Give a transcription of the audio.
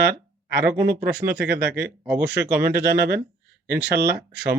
আরও কোনো প্রশ্ন থেকে থাকে অবশ্যই কমেন্টে জানাবেন, ইনশাল্লাহ।